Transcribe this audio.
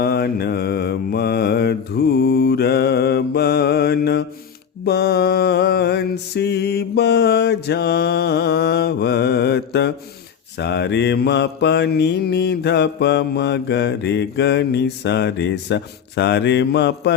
મધુર બન બંસી બજાવત, સારે મ પ ની ની ધ પ મ ગ રે ગ ની સા રે સા, સારે મ પ.